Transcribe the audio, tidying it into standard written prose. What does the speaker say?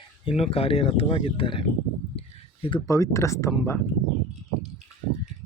ಇನ್ನೂ ಕಾರ್ಯರತವಾಗಿದ್ದಾರೆ. ಇದು ಪವಿತ್ರ ಸ್ತಂಭ.